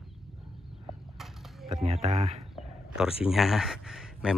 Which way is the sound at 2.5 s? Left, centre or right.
Centre.